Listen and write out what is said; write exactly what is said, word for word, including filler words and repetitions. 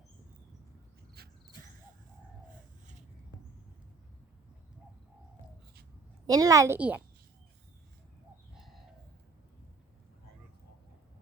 เน้นรายละเอียด